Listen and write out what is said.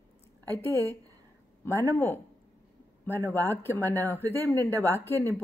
అయితే మనము మన హృదయం నిండా వాక్యం.